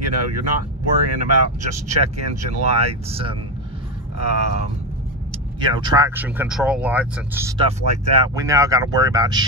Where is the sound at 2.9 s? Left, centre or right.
Centre.